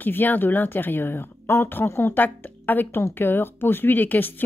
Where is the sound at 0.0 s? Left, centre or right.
Left.